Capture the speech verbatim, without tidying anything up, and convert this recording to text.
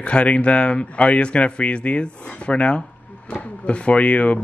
Cutting them. Are you just gonna freeze these for now? Before you